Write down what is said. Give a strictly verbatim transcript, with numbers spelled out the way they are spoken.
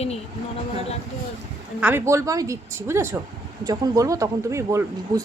নড়া মড়া লাগলে। আমি বলবো, আমি দিচ্ছি, বুঝেছো? যখন বলবো তখন তুমি বল। বুঝ।